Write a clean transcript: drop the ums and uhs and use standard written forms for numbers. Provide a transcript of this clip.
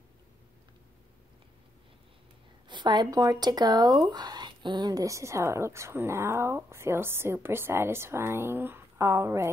Five more to go, and this is how it looks from now. Feels super satisfying already.